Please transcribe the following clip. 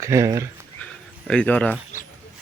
খ্যার এই জরা।